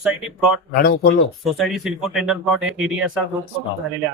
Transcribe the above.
Society plot madam ऊपर low. Society CIDCO tender plot हे TDSR group झालेले.